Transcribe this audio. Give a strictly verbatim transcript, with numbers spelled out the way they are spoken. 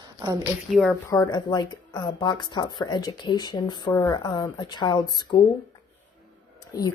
Um, if you are part of like a Boxtop for Education for um, a child's school, you